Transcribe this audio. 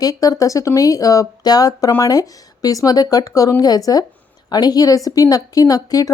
Cake, तर तसे तुम्ही त्याप्रमाणे पीसमध्ये कट करून घ्यायचं आहे. आणि ही रेसिपी नक्की नक्की.